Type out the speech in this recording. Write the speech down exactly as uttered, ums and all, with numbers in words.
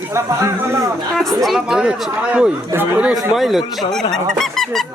কই, স্মাইল হচ্ছে।